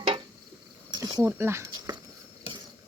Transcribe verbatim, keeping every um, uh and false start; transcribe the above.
โคตรล่ะ